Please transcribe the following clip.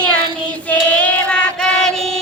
સેવા કરી.